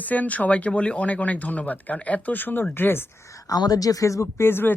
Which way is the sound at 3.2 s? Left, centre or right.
Left.